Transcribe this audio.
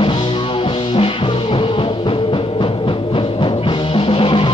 (no speech)